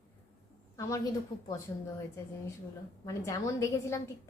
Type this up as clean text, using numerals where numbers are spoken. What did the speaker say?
আমার কিন্তু খুব পছন্দ হয়েছে জিনিসগুলো, মানে যেমন দেখেছিলাম ঠিক।